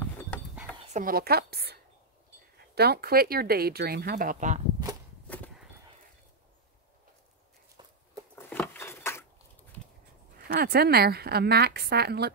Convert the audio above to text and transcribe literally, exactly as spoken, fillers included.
Some little cups. Don't quit your daydream. How about that? Ah, it's in there. A MAC satin lip.